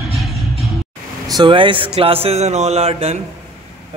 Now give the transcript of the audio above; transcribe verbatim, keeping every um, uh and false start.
So guys, classes and all are done.